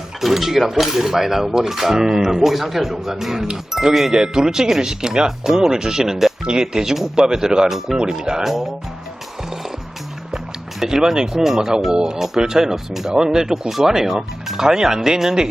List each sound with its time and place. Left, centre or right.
0.2 s speech: centre; by 8.4 s right
8.4 s speech: centre
10.3 s speech: centre
13.1 s speech: right